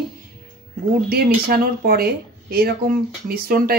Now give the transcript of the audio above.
গুড় দিয়ে মিশানোর পরে এইরকম মিশ্রণটা।